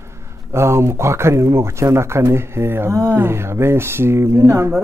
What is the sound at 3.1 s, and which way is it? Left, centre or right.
Speech, right.